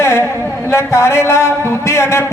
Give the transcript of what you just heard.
એટલે કારેલા, દૂધી અને.